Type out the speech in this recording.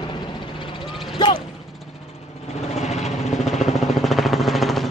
Go!